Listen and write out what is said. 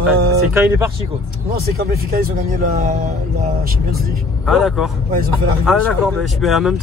C'est quand il est parti, quoi. Non, c'est quand Benfica, ils ont gagné la Champions League. Ah d'accord. Ouais, ils ont fait la Ah d'accord, bah, je suis en même temps.